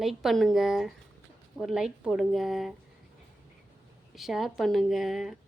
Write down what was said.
Like பண்ணுங்கள், ஒரு like போடுங்க, ஷேர் பண்ணுங்கள்.